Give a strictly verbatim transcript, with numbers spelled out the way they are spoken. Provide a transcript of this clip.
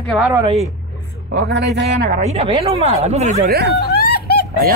Qué bárbaro ahí. Ojalá y se hayan agarrado. Mira, ve nomás. Allá.